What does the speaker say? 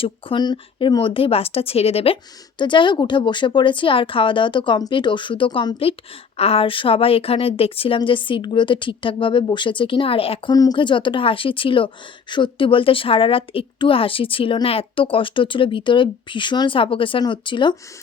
কিছুক্ষণের মধ্যেই বাসটা ছেড়ে দেবে। তো যাই হোক, উঠে বসে পড়েছি। আর খাওয়া দাওয়া তো কমপ্লিট, ওষুধও কমপ্লিট। আর সবাই এখানে দেখছিলাম যে সিটগুলোতে ঠিকঠাকভাবে বসেছে কিনা। আর এখন মুখে যতটা হাসি ছিল, সত্যি বলতে সারা রাত একটু হাসি ছিল না, এত কষ্ট হচ্ছিলো, ভিতরে ভীষণ সাফোকেশান হচ্ছিলো।